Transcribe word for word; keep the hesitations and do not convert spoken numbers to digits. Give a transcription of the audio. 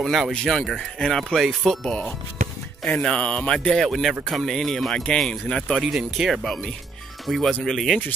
When I was younger and I played football, and uh, my dad would never come to any of my games, and I thought he didn't care about me. He wasn't really interested.